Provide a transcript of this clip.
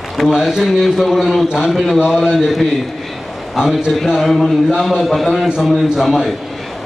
నువ్వు ఏషియన్ గేమ్స్లో కూడా నువ్వు ఛాంపియన్ కావాలని చెప్పి ఆమె చెప్పిన. ఆమె మన నిజామాబాద్ పట్టణానికి సంబంధించిన అమ్మాయి.